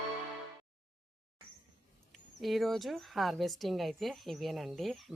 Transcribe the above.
ఈరోజు హార్వెస్టింగ్ అయితే ఇవేనండి.